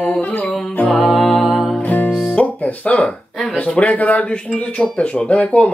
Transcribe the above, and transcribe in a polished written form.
Umudum var. Çok pes değil mi? Evet. Mesela buraya kadar düştüğümüzde çok pes oldu. Demek olmadı.